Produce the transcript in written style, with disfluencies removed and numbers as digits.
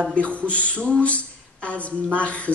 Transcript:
به خصوص از.